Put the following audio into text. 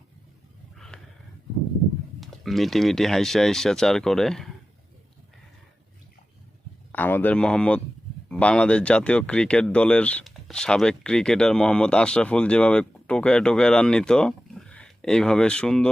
মিটি মিটি হাইসা হাইসা চার করে। আমাদের মোহাম্মদ বাংলাদেশ জাতীয় ক্রিকেট দলের সাবেক ক্রিকেটার মোহাম্মদ আশরাফুল যেভাবে টোকায় টোকায় রান নিত, এইভাবে সুন্দর।